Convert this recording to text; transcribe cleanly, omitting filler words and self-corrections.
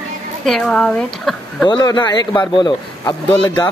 वाह बेटा। बोलो ना, एक बार बोलो। अब्दुल।